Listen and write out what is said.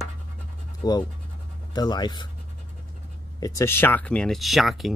Whoa, the life. It's a shock, man. It's shocking.